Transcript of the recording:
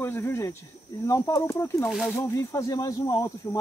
Coisa, viu, gente? E não parou por aqui não. Nós vamos vir fazer mais uma outra filmagem.